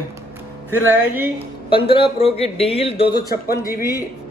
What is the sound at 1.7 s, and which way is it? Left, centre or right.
Speech, centre.